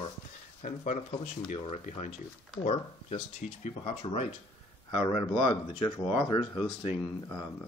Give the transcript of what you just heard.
And find a publishing deal right behind you. Or just teach people how to write. How to Write a Blog. The Gentle Authors hosting a